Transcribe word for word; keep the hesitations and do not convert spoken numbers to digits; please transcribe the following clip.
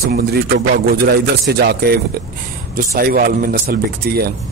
समुद्री, टोबा, गोजरा, इधर से जाके जो साहिवाल में नस्ल बिकती है।